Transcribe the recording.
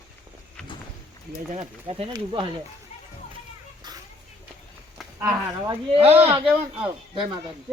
બે જણા ભેગા થઈને જ ઊભા હલે. આ રવાજી. હા આગેવાન, આવો, જય માતાજી.